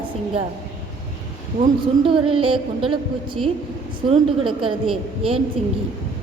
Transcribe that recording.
சிங்கா? உன் சுண்டு விரலிலே குண்டலப்பூச்சி சுருண்டு கிடக்கிறதே ஏன் சிங்கி?